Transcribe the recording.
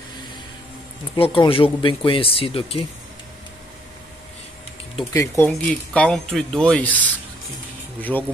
Vou colocar um jogo bem conhecido aqui, Donkey Kong Country 2, um jogo